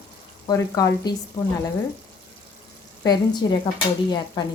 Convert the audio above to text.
ஒரு 1/4 டீஸ்பூன் அளவு பெருஞ்சீரக பொடி ஆட் பண்ணி.